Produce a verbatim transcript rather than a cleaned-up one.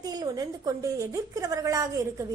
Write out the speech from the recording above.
உணர்ந்து கொண்டு எதிர்க்கிறவர்களாக இருக்க